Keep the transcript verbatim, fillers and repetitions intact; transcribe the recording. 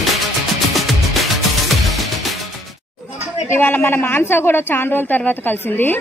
ఇవాళ మన మాన్సా కూడా చాలా రోజుల తర్వాత కలిసింది.